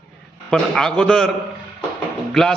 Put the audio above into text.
पण अगोदर ग्लास.